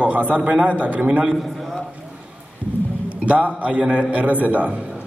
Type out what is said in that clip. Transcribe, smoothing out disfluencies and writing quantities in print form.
Jazarpena eta kriminalizazioa da haien errezeta.